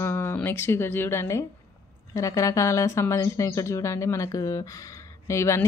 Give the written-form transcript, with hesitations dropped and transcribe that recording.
Next ఇక్కడ చూడండి, రకరకాల సంబంధించిన ఇక్కడ చూడండి మనకు ఇవన్నీ.